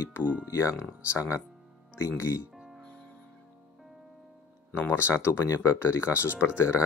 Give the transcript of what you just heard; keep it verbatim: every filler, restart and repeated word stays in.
Ibu yang sangat tinggi. Nomor satu penyebab dari kasus perdarahan.